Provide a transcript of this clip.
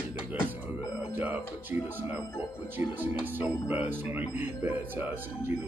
I die for Jesus and I walk with Jesus and it's so bad, something baptized in Jesus.